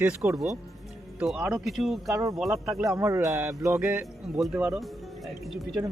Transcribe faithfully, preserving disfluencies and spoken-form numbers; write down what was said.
শেষ করব। তো আরও কিছু কারোর বলার থাকলে আমার ব্লগে বলতে পারো, কিছু পিছনে।